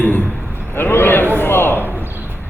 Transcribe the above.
Героям слава!